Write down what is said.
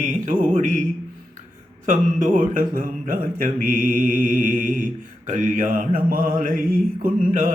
சோடி சந்தோஷ சாம்ராஜ்யமே கல்யாண மாலை கொண்டா.